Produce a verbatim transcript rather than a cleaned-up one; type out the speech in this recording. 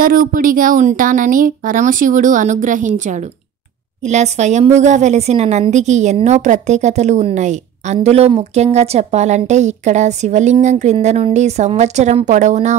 రూపుడిగా ఉంటానని పరమశివుడు అనుగ్రహించాడు. ఇలా స్వయంభుగా వెలసిన నందికి ఎన్నో ప్రత్యేకతలు ఉన్నాయి. అందులో ముఖ్యంగా చెప్పాలంటే ఇక్కడ శివలింగం క్రింద నుండి సంవత్సరం పొడవునా.